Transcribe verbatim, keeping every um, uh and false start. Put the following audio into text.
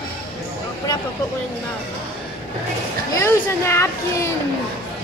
Open up, I'll put one in your mouth. Use a napkin!